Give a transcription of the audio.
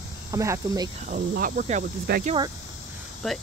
I'm gonna have to make a lot work out with this backyard. But